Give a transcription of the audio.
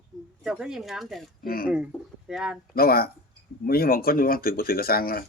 เจ้าก็ยิ้มงามแต่ อืม เสียอัน แล้วว่ามีบางคนอยู่ว่าถือบ่ถือกระซังนะ